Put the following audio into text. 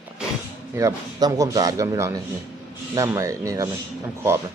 นี่ครับทำความสะอาดก่อนพี่น้องนี่ นำไอ้นี่ครับนี่ นำขอบนะ